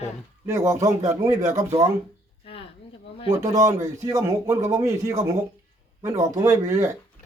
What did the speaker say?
ผม เลขออก28มันมี8กับ2 ค่ะ มันจะบ่มา งวดตัวดอนไป4กับ6มันก็บ่มี4กับ6มันออกตัวไม่ไปเรื่อย